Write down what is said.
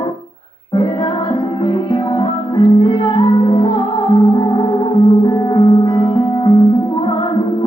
Eras mío hace tiempo. Cuando